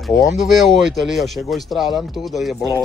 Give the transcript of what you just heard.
O homem do V8 ali, ó, chegou estralando tudo aí.